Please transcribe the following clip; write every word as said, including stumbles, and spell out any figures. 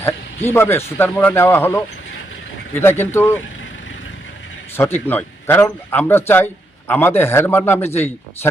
কীভাবে সুতারমুড়া নেওয়া হলো, এটা কিন্তু সঠিক নয়। কারণ আমরা চাই আমাদের হেরমার নামে যেই।